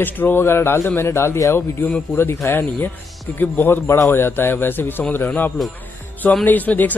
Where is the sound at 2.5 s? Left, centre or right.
Left.